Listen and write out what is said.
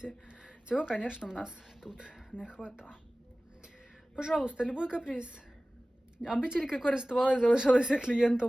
Цього, звісно, в нас тут не хвата. Пожалуйста, любой каприз. Аби тільки користувалися, залишилися клієнтом.